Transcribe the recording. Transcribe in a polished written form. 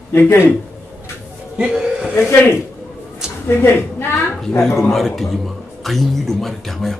Yenkeni. Yenkeni. Yenkeni. Naam. Xa i mu yi donma rate yi ma, xa i mu yi donma rate a ma ya.